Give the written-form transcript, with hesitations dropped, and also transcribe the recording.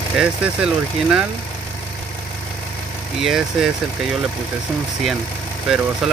Este es el original y ese es el que yo le puse, es un 100, pero